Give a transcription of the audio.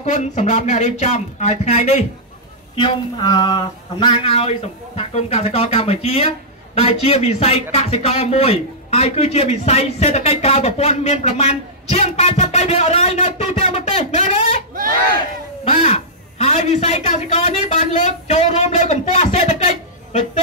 គុណសម្រាប់អ្នករៀបចំហើយថ្ងៃនេះខ្ញុំតំណាងឲ្យសហគមន៍កសិករកម្ពុជា ដែលជាវិស័យកសិករមួយហើយគឺជាវិស័យសេដ្ឋកិច្ចក្រៅប្រព័ន្ធមានប្រមាណជាង83%នៅទូទាំងប្រទេសមែនទេ? បាទហើយវិស័យកសិករនេះបានលើកចូលរួមលើកកម្ពស់សេដ្ឋកិច្ចប្រទេស។